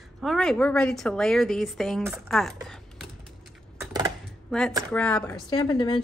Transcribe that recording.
All right, we're ready to layer these things up. Let's grab our Stampin'